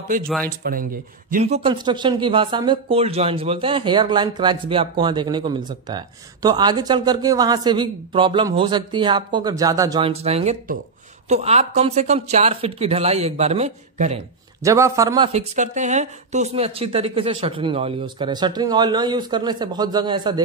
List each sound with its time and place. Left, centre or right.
0.6 s speech: right
14.6 s speech: centre